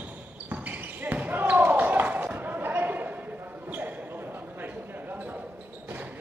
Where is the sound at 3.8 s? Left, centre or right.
Right.